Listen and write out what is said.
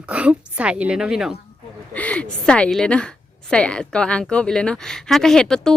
กบใส่เลยเนาะพี่น้อง ใส่เลยเนาะใส่ก่ออ่างกบอีกเลยเนาะหากะเห็ดประตู